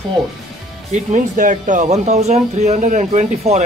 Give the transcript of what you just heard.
It means that 1324